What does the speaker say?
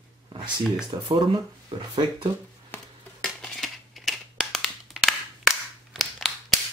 Así de esta forma, perfecto.